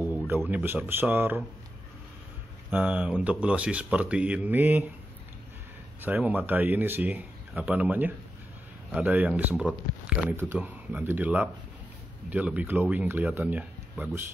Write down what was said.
Daunnya besar-besar. Nah, untuk glossy seperti ini saya memakai ini sih, apa namanya? Ada yang disemprotkan itu tuh, nanti dilap dia lebih glowing kelihatannya, bagus.